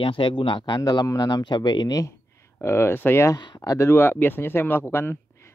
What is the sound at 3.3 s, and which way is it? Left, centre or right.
Speech, left.